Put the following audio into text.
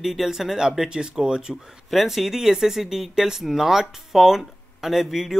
Details అనేది update చేసుకోవచ్చు. Friends, ఇది SSC details not found అనే వీడియో.